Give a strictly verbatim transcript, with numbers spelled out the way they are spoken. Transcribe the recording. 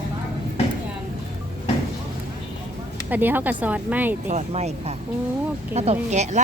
ประเดี๋ยวเขาก็สอดไม้ติ สอดไม้ค่ะ โอ้เก่ง ถ้าต้องแกะ